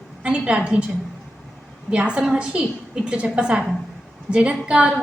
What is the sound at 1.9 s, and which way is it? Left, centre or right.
A woman's voice, centre.